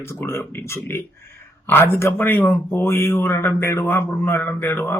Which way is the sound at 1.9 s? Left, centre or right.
Left.